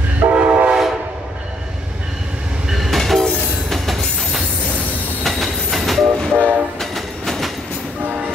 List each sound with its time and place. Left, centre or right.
0.2 s train: right
2.7 s train: centre
3.0 s train: centre
3.7 s music: centre
5.2 s train: centre
6.3 s train: right
6.8 s train: centre
8.0 s music: right